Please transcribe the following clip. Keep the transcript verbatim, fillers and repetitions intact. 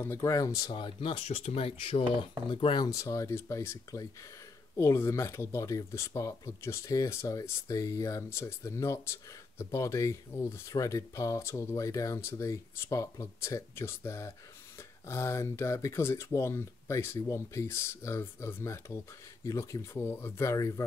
On the ground side, and that's just to make sure, and the ground side is basically all of the metal body of the spark plug just here. So it's the um, so it's the nut, the body, all the threaded part all the way down to the spark plug tip just there. And uh, because it's one basically one piece of, of metal, you're looking for a very, very